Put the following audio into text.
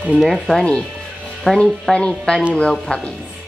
And they're funny. Funny, funny, funny little puppies.